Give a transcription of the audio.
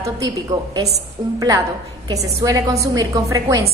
Típico es un plato que se suele consumir con frecuencia.